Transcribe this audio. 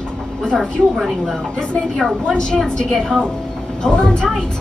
With our fuel running low, this may be our one chance to get home. Hold on tight!